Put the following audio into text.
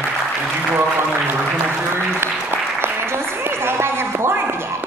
Did you grow up on the original series? The original series? I wasn't born yet.